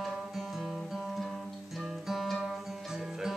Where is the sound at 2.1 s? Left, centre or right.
Centre.